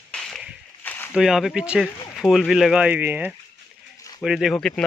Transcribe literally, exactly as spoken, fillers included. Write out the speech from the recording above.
तो यहाँ पे पीछे फूल भी लगाए हुए हैं और ये देखो कितना।